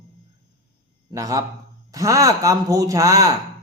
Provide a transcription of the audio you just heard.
นะครับ ถ้ากัมพูชา